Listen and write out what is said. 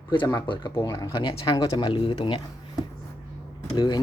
เพื่อจะมาเปิดกระโปรงหลังคราวนี้ช่างก็จะมารื้อตรงเนี้ย รื้อไอ้